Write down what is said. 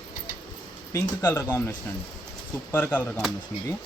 Pink colour combination అండి, super colour combination ఇది.